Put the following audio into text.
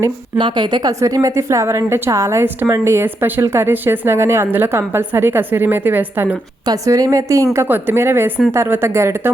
నాకైతే కసూరి మేతి ఫ్లేవర్ అంటే చాలా ఇష్టం అండి. ఏ స్పెషల్ కర్రీస్ చేసినా కానీ అందులో కంపల్సరీ కసూరి మేతి వేస్తాను. కసూరి మేతి ఇంకా కొత్తిమీర వేసిన తర్వాత గరిటతో.